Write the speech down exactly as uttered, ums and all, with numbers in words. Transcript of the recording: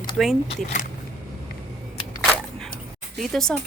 twenty. Ayan. Dito sa